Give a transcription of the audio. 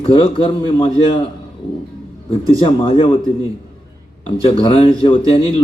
खरोखर मी माझ्या व्यक्तीच्या माझ्या वतीने, आमच्या घराण्याच्या वतीने.